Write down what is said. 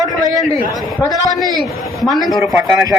ఓట్లు వేయండి. ప్రజలన్నీ మన్నించి పట్టణ.